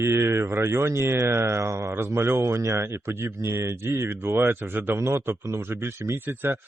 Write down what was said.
І в районі розмальовування і подібні дії відбуваються вже давно, тобто, ну, вже більше місяця.